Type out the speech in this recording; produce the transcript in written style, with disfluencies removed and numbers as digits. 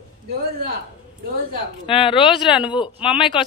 రోజు రా నువ్వు మా అమ్మాయి కోసం.